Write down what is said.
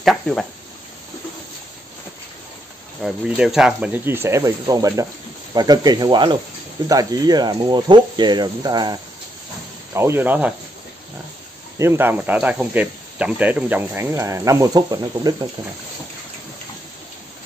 Cấp như vậy. Rồi video sau mình sẽ chia sẻ về cái con bệnh đó và cực kỳ hiệu quả luôn. Chúng ta chỉ là mua thuốc về rồi chúng ta đổ vô đó thôi. Đó. Nếu chúng ta mà trở tay không kịp, chậm trễ trong vòng khoảng là 50 phút rồi nó cũng đứt đó các bạn.